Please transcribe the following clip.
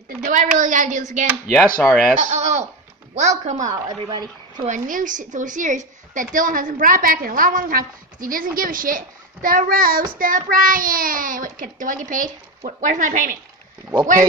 Do I really gotta do this again? Yes, RS. Oh. Welcome all, everybody, to a series that Dylan hasn't brought back in a long, long time because he doesn't give a shit. The Roast of Brian. Wait, do I get paid? Where's my payment? We'll pay.